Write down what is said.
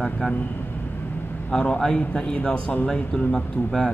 Mengatakan, "Ara'aita idza shallaitul maktubat."